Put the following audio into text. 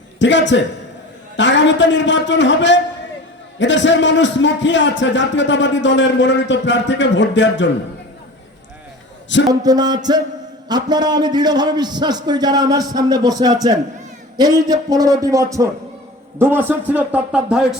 ঠিক আছে, আগামীতে নির্বাচন হবে, এদেশের মানুষ মুখিয়ে আছে জাতীয়তাবাদী দলের মনোনীত প্রার্থীকে ভোট দেওয়ার জন্য। যন্ত্রণা আছে। আপনারা, আমি দৃঢ়ভাবে বিশ্বাস করি যারা আমার সামনে বসে আছেন, এই যে 15টি বছর, 2 বছর ছিল তত্ত্বাবধায়ক।